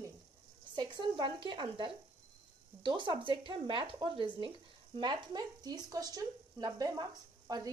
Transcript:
Section 1 के अंदर दो सब्जेक्ट है, मैथ और रीजनिंग। मैथ में 30 क्वेश्चन 90 मार्क्स और।